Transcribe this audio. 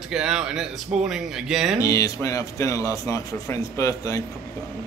To get out in it this morning again. Yes, went out for dinner last night for a friend's birthday. Probably got a